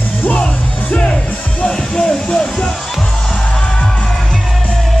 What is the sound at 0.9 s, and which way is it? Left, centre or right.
Music, left.